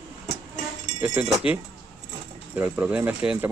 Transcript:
Esto entra aquí, pero el problema es que entra.